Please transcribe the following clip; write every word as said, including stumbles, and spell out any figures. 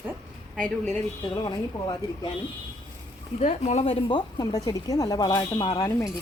അതിന്റെ ഉള്ളിലെ വിത്തുകൾ ഉണങ്ങി പോവാതിരിക്കാനും ഇത് മുള വരുമ്പോൾ നമ്മുടെ ചെടിക്ക് നല്ല വളമായിട്ട് മാറാനും വേണ്ടി.